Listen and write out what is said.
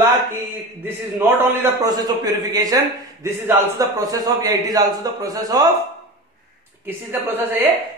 कि this is not only the process of purification, this is also the process of, या it is also the process of, किस चीज का process है ये?